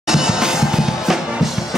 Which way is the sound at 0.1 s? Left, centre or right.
Centre.